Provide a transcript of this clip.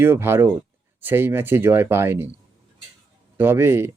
ভারত সেই ম্যাচে জয় পায়নি। তবে।